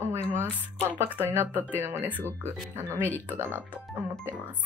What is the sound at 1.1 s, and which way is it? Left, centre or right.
Speech, right.